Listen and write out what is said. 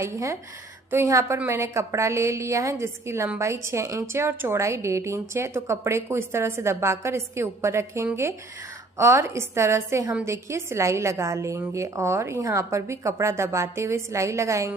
है। तो यहाँ पर मैंने कपड़ा ले लिया है जिसकी लंबाई 6 इंच है और चौड़ाई 1.5 इंच है। तो कपड़े को इस तरह से दबाकर इसके ऊपर रखेंगे और इस तरह से हम देखिए सिलाई लगा लेंगे और यहाँ पर भी कपड़ा दबाते हुए सिलाई लगाएंगे।